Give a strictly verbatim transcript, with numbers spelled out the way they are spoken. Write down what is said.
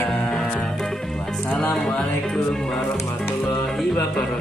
Wassalamualaikum warahmatullahi wabarakatuh.